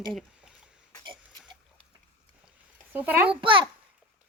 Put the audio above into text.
സൂപ്പറാ. സൂപ്പർ.